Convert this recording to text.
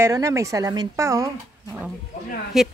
Pero na, may salamin pa, oh. Oo. Hit.